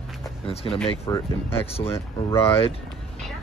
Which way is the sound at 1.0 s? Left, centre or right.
Centre.